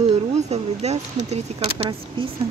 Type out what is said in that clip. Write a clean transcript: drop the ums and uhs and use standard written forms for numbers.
Розовый, да, смотрите, как расписан.